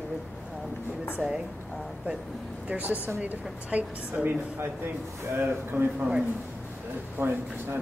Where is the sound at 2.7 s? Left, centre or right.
Right.